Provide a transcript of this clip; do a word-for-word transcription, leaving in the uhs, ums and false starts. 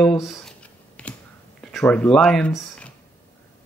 Bills, Detroit Lions.